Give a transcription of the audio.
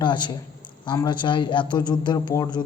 আছে। আমরা চাই এত যুদ্ধের পর।